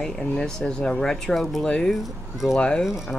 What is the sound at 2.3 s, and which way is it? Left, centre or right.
Speech, centre.